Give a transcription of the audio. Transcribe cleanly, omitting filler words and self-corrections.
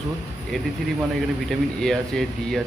ওষুধ। AD3 মানে এখানে ভিটামিন এ আছে, ডি আছে।